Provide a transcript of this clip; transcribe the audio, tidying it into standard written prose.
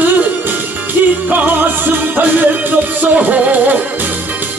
이 가슴 달랠 수 없어.